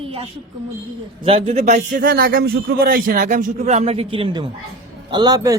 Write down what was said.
যাক, যদি বাইশে থাকেন আগামী শুক্রবার আইসেন, আগামী শুক্রবার আমরা কি ক্রিম দেবো। আল্লাহ হাফেজ।